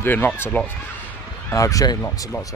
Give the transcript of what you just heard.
Doing lots and lots, and I've shown lots and lots.